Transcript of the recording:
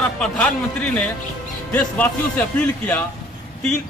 प्रधानमंत्री ने देशवासियों से अपील किया 3।